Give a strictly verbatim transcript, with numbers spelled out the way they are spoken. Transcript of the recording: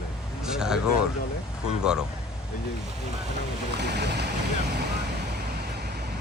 সাগর ফুল গরম।